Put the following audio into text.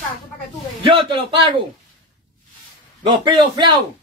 Yo te lo pago. Lo pido fiado.